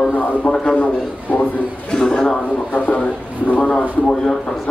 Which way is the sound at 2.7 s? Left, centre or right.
Left.